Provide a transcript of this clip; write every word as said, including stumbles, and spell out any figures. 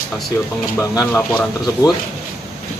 Hasil pengembangan laporan tersebut.